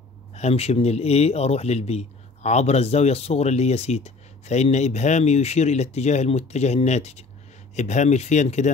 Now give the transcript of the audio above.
همشي من ال A أروح لل B عبر الزاوية الصغرى اللي هي سيتا، فإن إبهامي يشير إلى اتجاه المتجه الناتج. إبهامي لفين كده؟